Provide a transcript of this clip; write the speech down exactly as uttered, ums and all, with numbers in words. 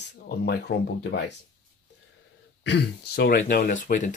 On my Chromebook device. So right now let's wait until